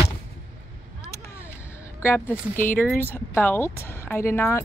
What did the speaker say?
Grab this Gatorz belt. I did not